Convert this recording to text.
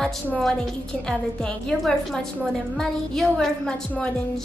Much more than you can ever think. You're worth much more than money. You're worth much more than